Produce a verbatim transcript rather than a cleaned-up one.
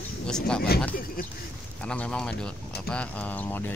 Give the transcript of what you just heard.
Gue suka banget karena memang model apa, eh, model.